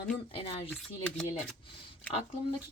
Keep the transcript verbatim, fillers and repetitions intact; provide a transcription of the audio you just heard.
Anın enerjisiyle diyelim. Aklımdaki